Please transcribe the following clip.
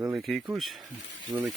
Великий кущ з великим.